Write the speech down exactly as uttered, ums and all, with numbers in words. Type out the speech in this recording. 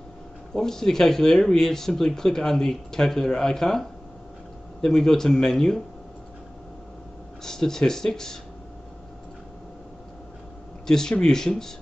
Over to the calculator, we simply click on the calculator icon. Then we go to Menu, Statistics, Distributions.